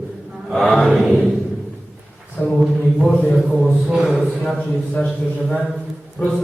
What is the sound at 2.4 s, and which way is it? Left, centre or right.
Speech, left.